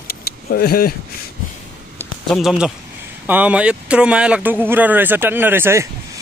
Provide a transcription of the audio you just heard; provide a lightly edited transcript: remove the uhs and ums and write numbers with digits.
ए जम जम जम। आमा यत्रो माया लाग्दो कुकुरहरू रहेछ, टन्न रहेछ है।